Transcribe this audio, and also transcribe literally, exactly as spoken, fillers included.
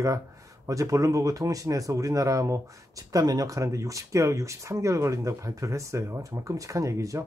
어제 블룸버그 통신에서 우리나라 뭐 집단 면역하는데 육십 개월, 육십삼 개월 걸린다고 발표를 했어요. 정말 끔찍한 얘기죠.